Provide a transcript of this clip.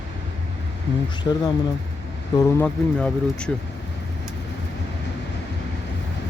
Bunun kuşları da amına. Yorulmak bilmiyor, habire uçuyor.